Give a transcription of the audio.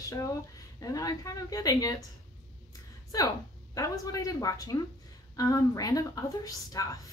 Show, and now I'm kind of getting it. So that was what I did watching. Random other stuff.